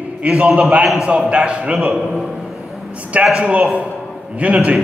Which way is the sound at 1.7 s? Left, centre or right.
Centre.